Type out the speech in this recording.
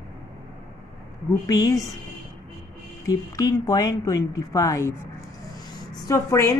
Rupees 15.25. So friends.